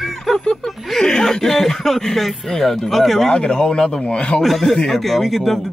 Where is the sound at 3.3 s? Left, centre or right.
Centre.